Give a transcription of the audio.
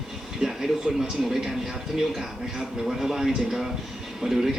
อยากให้ทุกคนมาสนุกด้วยกันครับ ถ้ามีโอกาสนะครับ หรือว่าถ้าว่างจริงๆก็มาดูด้วยกัน